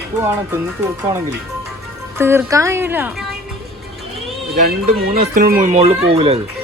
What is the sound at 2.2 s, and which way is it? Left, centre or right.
Speech, centre.